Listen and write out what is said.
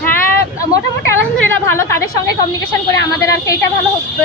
হ্যাঁ, মোটামুটি আলহামদুলিল্লাহ ভালো। তাদের সঙ্গে কমিউনিকেশন করে আমাদের আর কি এটা ভালো।